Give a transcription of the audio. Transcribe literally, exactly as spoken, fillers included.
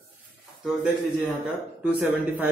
तो देख लीजिए यहाँ पे आप to seventy five.